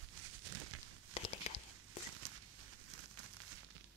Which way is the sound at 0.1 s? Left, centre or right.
Right.